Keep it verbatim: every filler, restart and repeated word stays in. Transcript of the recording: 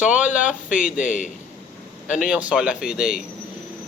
Sola Fide. Ano yung sola fide?